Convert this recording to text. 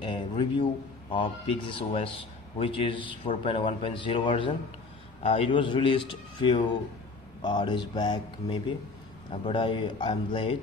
A review of PixysOS, which is 4.1.0 version. It was released few days back maybe, but I'm late.